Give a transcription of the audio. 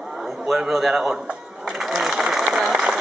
Un pueblo de Aragón.